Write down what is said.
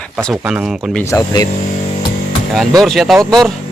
Pasukan ng convenience outlet. Yan, Bor, shout out, Bor.